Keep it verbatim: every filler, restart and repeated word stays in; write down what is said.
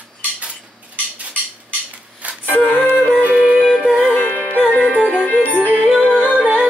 そばにいてあなたが必要。